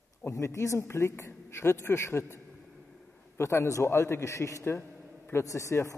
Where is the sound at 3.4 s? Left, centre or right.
Left.